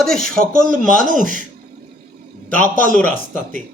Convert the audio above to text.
সকল মানুষ দাপালো রাস্তাতে।